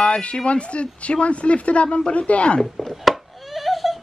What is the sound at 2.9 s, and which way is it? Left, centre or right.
Chopping, centre.